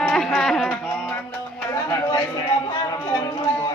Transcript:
ร่ำรวยสุขภาพแข็งแรง